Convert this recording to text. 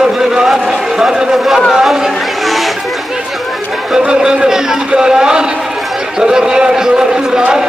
Paweł Władza, Paweł Mendes i Pikala, podobnie jak u Artura.